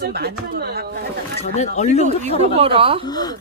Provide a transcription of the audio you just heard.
저는 얼른 흙 털어 봐라.